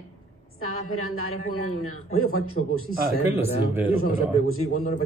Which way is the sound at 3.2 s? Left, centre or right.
Centre.